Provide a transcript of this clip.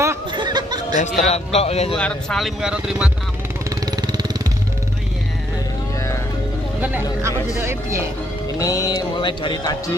Dasteran tok guys. Arep salim karo terima tamu kok. Oh iya. Iya. Engko nek aku didoke piye? Ini mulai dari tadi.